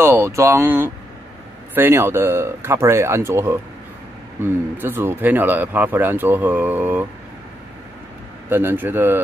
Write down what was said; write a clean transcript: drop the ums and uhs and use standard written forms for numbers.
有装飞鸟的 CarPlay 安卓盒。这组飞鸟的 CarPlay 安卓盒，本人觉得。